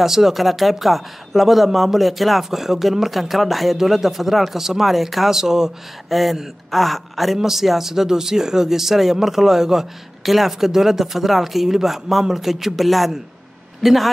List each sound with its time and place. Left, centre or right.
0.0 s speech: centre
6.0 s a man's voice: centre